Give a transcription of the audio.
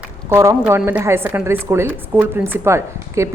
Korom government higher secondary സ്കൂളിൽ school principal K.